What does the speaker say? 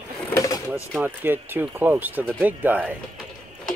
Let's not get too close to the big guy.